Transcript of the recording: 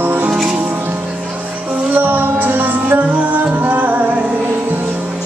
Love does not hide.